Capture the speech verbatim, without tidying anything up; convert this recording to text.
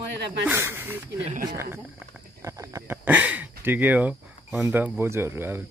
ठिकै हो। अन्त बोजूहरू अब।